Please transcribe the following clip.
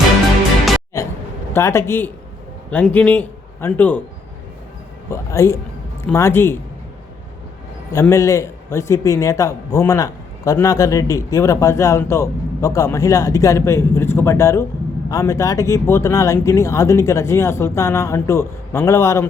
తాటకి లంకిణి అంటూ మాజీ MLA YCP నేత భూమన కరుణాకర్ రెడ్డి తీవ్ర పదజాలంతో ఒక మహిళా అధికారిపై విరుచుకుపడ్డారు. ఆమె తాటకి, పూతన, లంకిణి, ఆధునిక రజియా సుల్తానా అంటూ మంగళవారం.